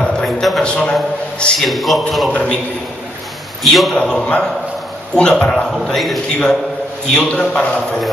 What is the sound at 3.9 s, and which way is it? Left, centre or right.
A man's voice, centre.